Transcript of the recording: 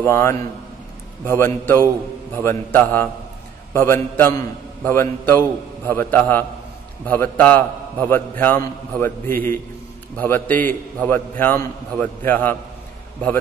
भवान्, भवन्तौ, भवन्तः, भवन्तं, भवन्तौ, भवतः, भवता, भवद्भ्यां, भवद्भिः, भवते, भवद्भ्यां, भवद्भ्यः।